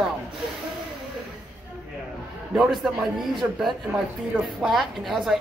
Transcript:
Notice that my knees are bent and my feet are flat, and as I